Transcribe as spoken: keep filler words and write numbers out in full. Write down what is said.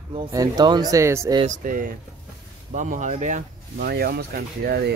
Entonces, este, vamos a ver, vean, no llevamos cantidad de